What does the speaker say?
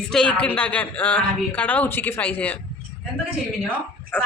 സ്റ്റേക്ക് ഉണ്ടാക്കാൻ. കണവ ഉച്ചയ്ക്ക് ഫ്രൈ ചെയ്യാം. എന്തൊക്കെ ചെയ്യുമിനോ?